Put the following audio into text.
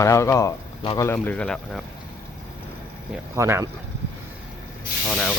แล้วก็เราก็เริ่มรื้อกันแล้วนะครับ เนี่ยท่อน้ำ